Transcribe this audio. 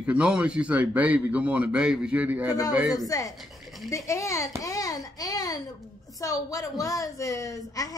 Because normally she say baby, good morning, baby. She already had the baby. I was upset. And so what it was is I